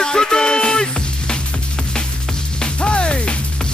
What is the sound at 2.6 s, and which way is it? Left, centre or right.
Music, left.